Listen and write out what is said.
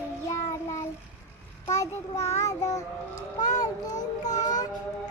யானால் பதுங்காதோ பதுங்கா.